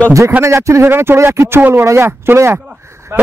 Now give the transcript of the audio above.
যেখানে যাচ্ছিলি সেখানে চলে যা, কিচ্ছু বলবো না, যা চলে যা।